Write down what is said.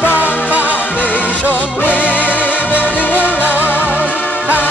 Strong foundation, we're building a love.